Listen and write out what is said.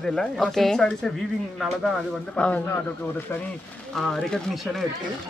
இல்லை, சில்க் சாரீஸே வீவிங்னால தான் அது வந்து பார்த்தீங்கன்னா அதுக்கு ஒரு தனி ரெகக்னிஷனே இருக்கு.